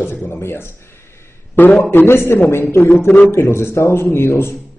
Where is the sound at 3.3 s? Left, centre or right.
Left.